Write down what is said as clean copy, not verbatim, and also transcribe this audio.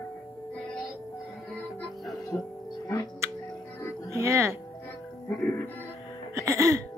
Yeah.